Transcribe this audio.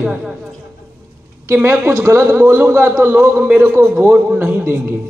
है कि मैं कुछ गलत बोलूंगा तो लोग मेरे को वोट नहीं देंगे।